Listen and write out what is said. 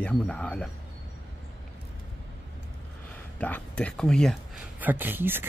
Hier haben wir eine Aale. Da, guck mal hier. Verkries.